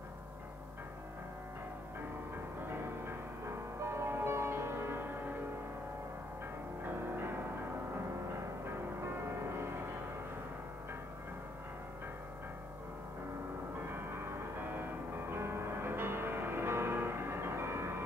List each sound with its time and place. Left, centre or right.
3.8 s music: right
6.8 s music: right
9.1 s music: right
13.8 s music: right